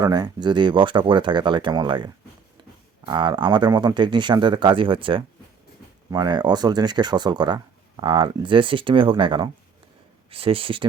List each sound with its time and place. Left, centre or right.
0.0 s speech: centre
3.1 s speech: centre